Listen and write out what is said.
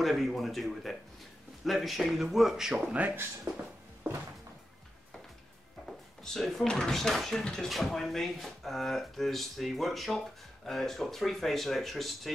Whatever you want to do with it. Let me show you the workshop next. So from the reception, just behind me, there's the workshop. It's got three-phase electricity.